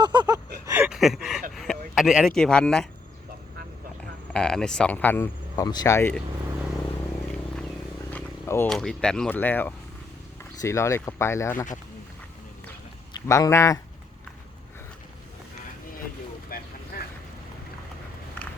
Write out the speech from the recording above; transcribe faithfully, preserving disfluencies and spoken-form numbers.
อันนี้อันนี้กี่พันนะ สองพันสองพัน อ่าอันนี้สองพันพร้อมใช้ โอ้อีแตนหมดแล้ว สี่ล้อเหล็กเข้าไปแล้วนะครับ บางนา นี่อยู่แปดพันห้า